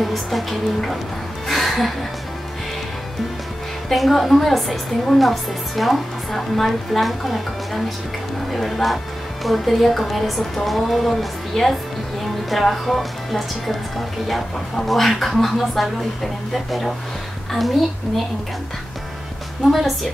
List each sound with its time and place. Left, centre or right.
0.0 s speech: centre
1.5 s music: centre
3.9 s speech: centre